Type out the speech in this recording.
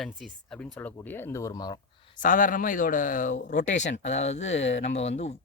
அப்படின்னு சொல்லக்கூடிய இந்த ஒரு மரம். சாதாரணமாக இதோட ரொட்டேஷன், அதாவது நம்ம வந்து